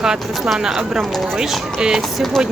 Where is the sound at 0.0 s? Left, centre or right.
Centre.